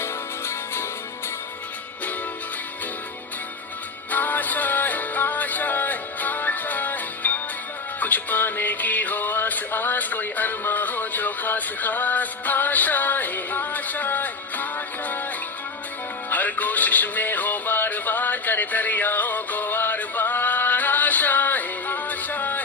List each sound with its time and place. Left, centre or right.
0.0 s music: left
4.1 s music: left
16.3 s music: left